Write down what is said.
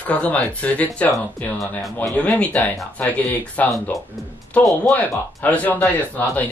深くまで連れてっちゃうのっていうのはね、もう夢みたいなサイケデリックサウンド。と思えば、ハルシオンダイジェストの後に。